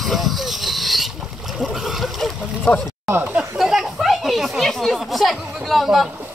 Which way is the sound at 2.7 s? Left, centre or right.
Centre.